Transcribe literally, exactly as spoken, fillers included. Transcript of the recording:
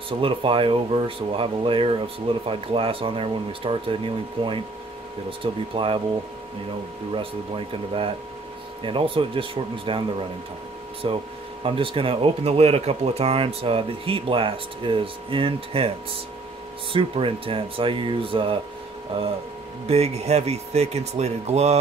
Solidify over, so we'll have a layer of solidified glass on there when we start the annealing point. It'll still be pliable, you know, the rest of the blank under that. And also it just shortens down the running time. So I'm just gonna open the lid a couple of times. Uh, the heat blast is intense, super intense. I use uh, uh, big, heavy, thick insulated gloves.